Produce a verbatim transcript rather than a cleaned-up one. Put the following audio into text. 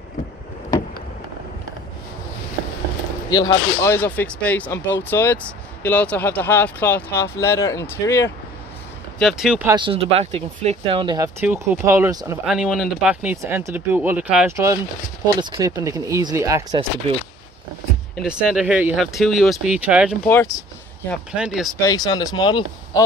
You'll have the ISOFIX base on both sides. You'll also have the half cloth, half leather interior. If you have two passengers in the back, they can flick down. They have two cup holders, and if anyone in the back needs to enter the boot while the car is driving, pull this clip and they can easily access the boot. In the center here, you have two U S B charging ports. You have plenty of space on this model.